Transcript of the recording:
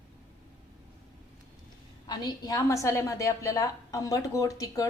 आणि ह्या मसाल्यामध्ये आपल्याला आंबट, गोड, तिखट.